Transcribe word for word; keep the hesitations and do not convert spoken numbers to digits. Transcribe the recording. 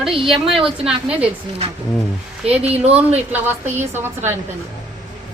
ఈ అమ్మాయి వచ్చినాకనే తెలిసింది మాకు, ఏది ఈ లోన్లు ఇట్లా వస్తాయి ఈ సంవత్సరానికని.